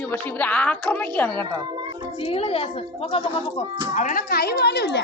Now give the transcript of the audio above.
പക്ഷെ ഇവര് ആക്രമിക്കുകയാണ് കേട്ടോ. ചീള് കേസ്. പൊക്കോ പൊക്കോ പൊക്കോ. അവരുടെ കൈ പോലും ഇല്ല.